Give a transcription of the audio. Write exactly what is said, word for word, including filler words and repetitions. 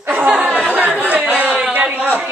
Oh, perfect.